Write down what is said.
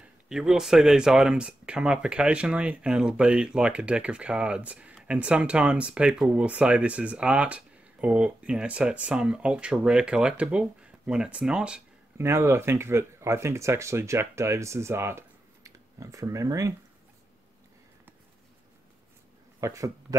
You will see these items come up occasionally, and it'll be like a deck of cards. And sometimes people will say this is art, or, you know, say it's some ultra rare collectible when it's not. Now that I think of it, I think it's actually Jack Davis's art from memory. Like for